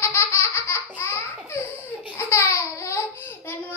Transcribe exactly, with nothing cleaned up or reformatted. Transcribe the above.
Wenn